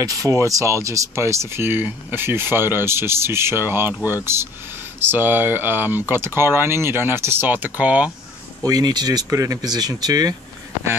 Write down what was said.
Forward, so I'll just post a few photos just to show how it works. So got the car running. You don't have to start the car. All you need to do is put it in position 2.